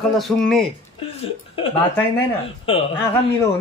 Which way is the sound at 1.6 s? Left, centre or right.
Left.